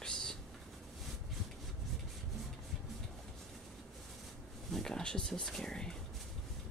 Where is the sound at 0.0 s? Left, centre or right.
Centre.